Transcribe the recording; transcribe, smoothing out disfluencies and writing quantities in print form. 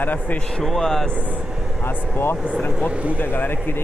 Fechou as portas, trancou tudo, a galera queria